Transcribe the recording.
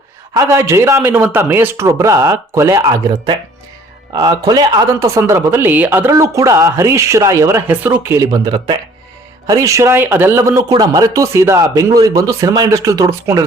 ಆಗ ಜೈರಾಮ್ ಎನ್ನುವಂಥ ಮೇಷ್ಟ್ರೊಬ್ಬರ ಕೊಲೆ ಆಗಿರುತ್ತೆ. ಕೊಲೆ ಆದಂಥ ಸಂದರ್ಭದಲ್ಲಿ ಅದರಲ್ಲೂ ಕೂಡ ಹರೀಶ್ ರಾಯ್ ಅವರ ಹೆಸರು ಕೇಳಿ ಬಂದಿರುತ್ತೆ. ಹರೀಶ್ ರಾಯ್ ಅದೆಲ್ಲವನ್ನೂ ಕೂಡ ಮರೆತು ಸೀದಾ ಬೆಂಗಳೂರಿಗೆ ಬಂದು ಸಿನಿಮಾ ಇಂಡಸ್ಟ್ರಿಯಲ್ಲಿ ತೊಡಗಿಸ್ಕೊಂಡಿರ್ತಾರೆ.